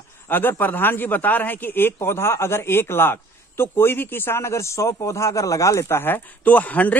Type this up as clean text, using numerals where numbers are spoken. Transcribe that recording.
अगर प्रधान जी बता रहे हैं कि एक पौधा अगर 1 लाख, तो कोई भी किसान अगर 100 पौधा अगर लगा लेता है तो 100।